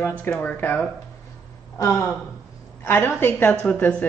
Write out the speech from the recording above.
One's gonna work out. I don't think that's what this